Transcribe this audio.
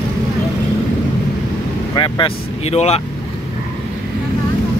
Repes Idola.